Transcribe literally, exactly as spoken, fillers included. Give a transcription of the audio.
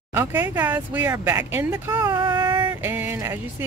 Okay guys, we are back in the car, and as you see,